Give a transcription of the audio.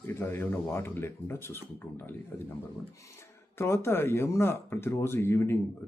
ఇట్లా ఏమైనా వాటర్ లేకుండా చూసుకుంటూ ఉండాలి. అది నెంబర్ 1. తర్వాత ఏమన్నా ప్రతిరోజు ఈవినింగ్.